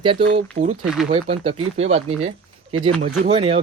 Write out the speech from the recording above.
અત્યારે તો પૂરું થઈ ગયું હોય, પણ તકલીફ એ વાતની છે કે જે મજૂર હોય ને.